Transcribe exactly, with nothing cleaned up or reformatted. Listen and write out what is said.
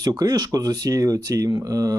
Всю кришку з усією цим.